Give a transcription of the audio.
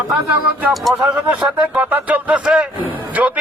প্রশাসনের সাথে কথা চলতেছে, যদি।